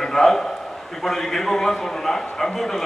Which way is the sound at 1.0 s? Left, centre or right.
Centre.